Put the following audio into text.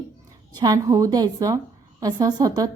छान होऊ द्यायचं असं सतत.